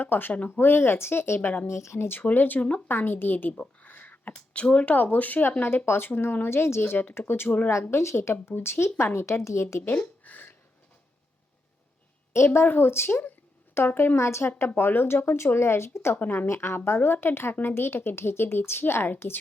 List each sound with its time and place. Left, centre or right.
0.0 s speech: left
1.4 s speech: left
1.6 s speech: left
2.9 s speech: left
3.6 s a sound: left
4.4 s speech: centre
7.7 s speech: left
9.9 s a sound: left
12.6 s speech: left
16.1 s speech: left
16.5 s speech: left